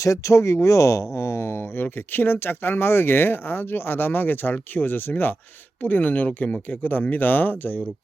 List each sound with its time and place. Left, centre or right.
0.0 s speech: left